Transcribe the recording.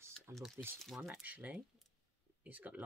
I love this one actually. It's got